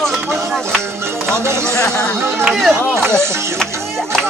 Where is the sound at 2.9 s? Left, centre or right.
Right.